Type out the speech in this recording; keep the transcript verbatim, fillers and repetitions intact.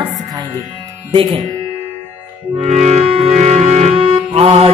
सिखाएंगे। देखें।